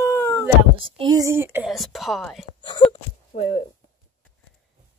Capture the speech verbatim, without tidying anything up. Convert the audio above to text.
That was easy as pie. Wait, wait.